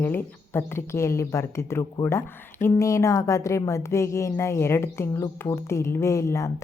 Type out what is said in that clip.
ಹೇಳಿ ಪತ್ರಿಕೆಯಲ್ಲಿ ಬರೆದಿದ್ರು ಕೂಡ. ಇನ್ನೇನು ಹಾಗಾದರೆ ಮದುವೆಗೆ ಇನ್ನು 2 ತಿಂಗಳು ಪೂರ್ತಿ ಇಲ್ಲವೇ ಇಲ್ಲ ಅಂತ.